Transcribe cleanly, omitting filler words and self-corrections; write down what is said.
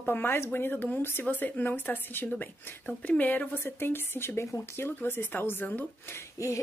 Mais bonita do mundo se você não está se sentindo bem. Então, primeiro, você tem que se sentir bem com aquilo que você está usando e